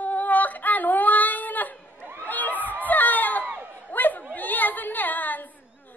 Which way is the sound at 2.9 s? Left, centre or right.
Left.